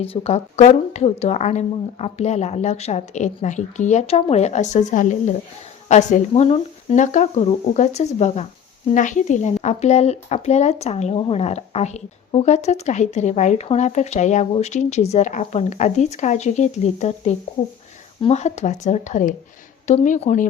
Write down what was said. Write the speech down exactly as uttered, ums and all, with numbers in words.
चुका करून ठेवतो आणि मग आपल्याला लक्षात येत नाही की याच्यामुळे असं झालेलं असेल. म्हणून नका करू, उगाचच बघा. नाही दिल्याने आपल्याला आपल्याला चांगलं होणार आहे. उगाचच काहीतरी वाईट होण्यापेक्षा या गोष्टींची जर आपण आधीच काळजी घेतली तर ते खूप महत्त्वाचं ठरेल. तुम्ही कोणी.